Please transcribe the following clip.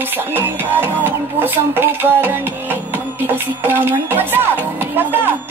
సన్నం కాదు, వంపు సంపు కాదండి, ఒంటిగా సిక్కామంటే చాలు.